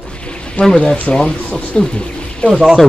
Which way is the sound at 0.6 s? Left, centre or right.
Left.